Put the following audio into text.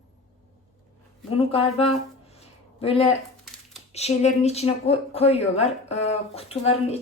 Bunu galiba böyle şeylerin içine koyuyorlar. Kutuların.